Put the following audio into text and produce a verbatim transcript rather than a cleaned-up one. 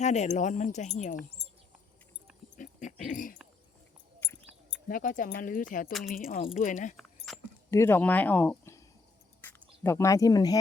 ถ้าแดดร้อนมันจะเหี่ยว แล้วก็จะมารื้อแถวตรงนี้ออกด้วยนะ รื้อดอกไม้ออก ดอกไม้ที่มันแห้ง